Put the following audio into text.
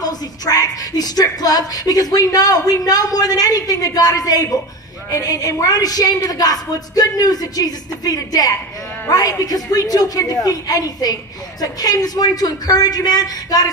These tracks, these strip clubs, because we know more than anything that God is able. And we're unashamed of the gospel. It's good news that Jesus defeated death, right? Because we too can defeat anything. So I came this morning to encourage you, man. God is